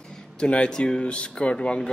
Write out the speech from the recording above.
Tonight you scored one goal.